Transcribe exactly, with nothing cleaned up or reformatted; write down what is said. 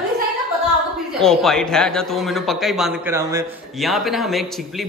ओ भाई ठहर जा, तू मैनू पक्का ही बंद करावें। यहाँ पे ना हमें एक छिपकली।